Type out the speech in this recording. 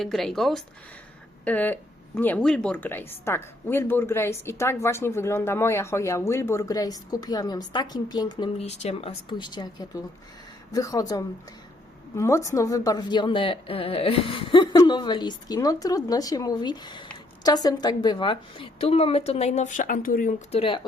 Grey Ghost. Nie, Wilbur Grace, tak, Wilbur Grace i tak właśnie wygląda moja hoja Wilbur Grace. Kupiłam ją z takim pięknym liściem, a spójrzcie, jakie tu wychodzą mocno wybarwione nowe listki. No trudno się mówi, czasem tak bywa. Tu mamy to najnowsze anturium, które